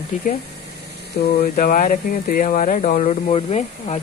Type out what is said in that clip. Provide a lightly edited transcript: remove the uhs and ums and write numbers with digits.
ठीक है। तो दबाए रखेंगे तो ये हमारा डाउनलोड मोड में आ।